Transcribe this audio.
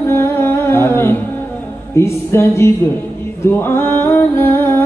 Amin. Istajib du'ana.